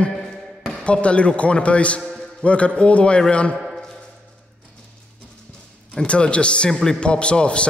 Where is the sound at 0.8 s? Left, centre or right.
Left.